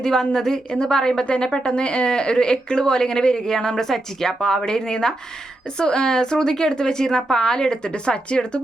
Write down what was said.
വന്നത് എന്ന് പറയുമ്പോൾ തന്നെ പെട്ടെന്ന് ഒരു എക്കിള് പോലെ ഇങ്ങനെ വരികയാണ് നമ്മുടെ സച്ചിക്ക്. അപ്പോൾ അവിടെ ഇരുന്നിരുന്ന ശ്രുതിക്ക് എടുത്ത് വെച്ചിരുന്ന പാലെടുത്തിട്ട് സച്ചി എടുത്ത്